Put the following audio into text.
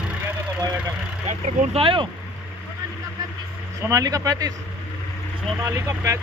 Tractor कौन सा आयो? सोनालिका 35। सोनालिका 35।